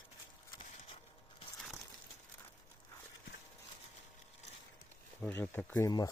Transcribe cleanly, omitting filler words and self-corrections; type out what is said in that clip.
Тоже такый.